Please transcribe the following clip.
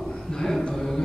นายอำเภอ